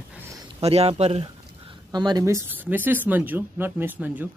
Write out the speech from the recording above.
और यहाँ पर हमारे Mrs Manju, not miss Manju.